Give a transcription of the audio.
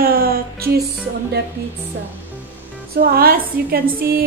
Cheese on the pizza. So as you can see,